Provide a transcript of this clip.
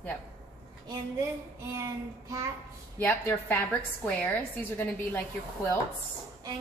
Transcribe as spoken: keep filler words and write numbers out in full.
Yep. And this and patch. Yep, they're fabric squares. These are gonna be like your quilts. And